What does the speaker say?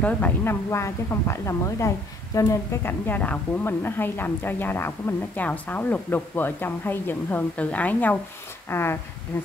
Tới 7 năm qua chứ không phải là mới đây. Cho nên cái cảnh gia đạo của mình nó hay làm cho gia đạo của mình nó chào xáo lục đục, vợ chồng hay giận hờn tự ái nhau.